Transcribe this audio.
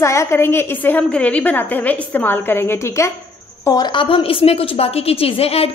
ज़ाया करेंगे, इसे हम ग्रेवी बनाते हुए इस्तेमाल करेंगे, ठीक है। और अब हम इसमें कुछ बाकी की चीजें ऐड।